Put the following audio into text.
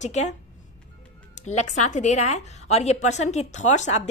ठीक है, लक साथ दे रहा है। और ये पर्सन की थॉट्स आप।